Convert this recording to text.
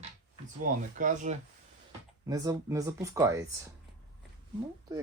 Дзвоник, каже, не запускається. Ну, то.